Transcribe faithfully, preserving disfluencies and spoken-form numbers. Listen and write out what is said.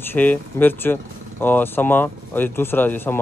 छः मिर्च और समा और दूसरा ये समा।